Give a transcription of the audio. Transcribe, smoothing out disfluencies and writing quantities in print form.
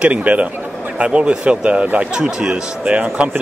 Getting better. I've always felt there are like two tiers. There are companies.